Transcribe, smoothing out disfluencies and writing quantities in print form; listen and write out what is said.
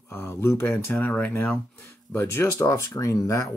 loop antenna right now, but just off screen, that